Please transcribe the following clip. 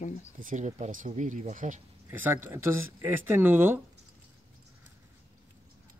Te sirve para subir y bajar. Exacto. Entonces, este nudo.